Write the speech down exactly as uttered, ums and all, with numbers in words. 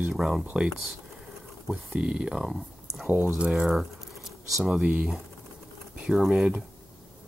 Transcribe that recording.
Round plates with the um, holes there, some of the pyramid.